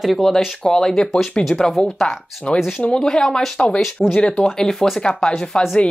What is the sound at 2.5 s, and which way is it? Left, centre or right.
Speech, left.